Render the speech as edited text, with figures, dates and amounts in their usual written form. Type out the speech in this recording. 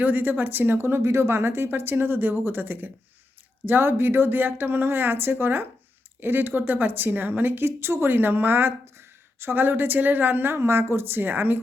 দিতে পারছি না, কোনো ভিডিও বানাতেই পারছি না, তো দেবো কোথা থেকে? যাও ভিডিও দু একটা মনে হয় আছে করা, এডিট করতে পারছি না, মানে কিচ্ছু করি না। মা সকালে উঠে ছেলের রান্না মা করছে, আমি।